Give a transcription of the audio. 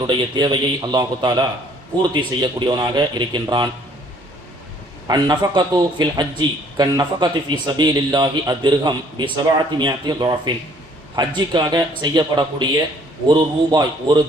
தேவையை அல்லாஹு தாலா பூர்த்தி செய்யக்கூடியவனாக இருக்கின்றான். அந்நஃபகத்து ஃபில் ஹஜ்ஜி கன் நஃபகத்து ஃபி சபீலில்லாஹி அத்திர்ஹம் பி சபஅத்தி மிஅத்தி துஅஃபின். ஹஜ்ஜிக்காக செய்யப்படக்கூடிய ஒரு ரூபாய், ஒரு